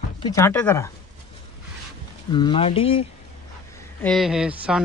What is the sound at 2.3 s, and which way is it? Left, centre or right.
Speech, centre.